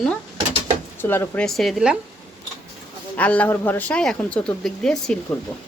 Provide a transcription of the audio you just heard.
চুলার উপরে ছেড়ে দিলাম। আল্লাহর ভরসায় এখন চতুর্দিক দিয়ে সিল করব।